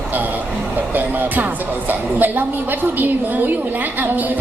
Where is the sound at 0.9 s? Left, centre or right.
Right.